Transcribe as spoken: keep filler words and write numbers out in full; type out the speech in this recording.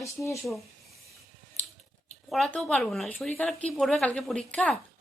নিয়ে এসো। পড়াতেও পারবো না, শরীর খারাপ, কি পড়বে? কালকে পরীক্ষা।